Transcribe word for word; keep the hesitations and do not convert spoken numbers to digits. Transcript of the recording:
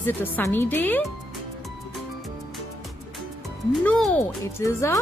Is it a sunny day? No, it is a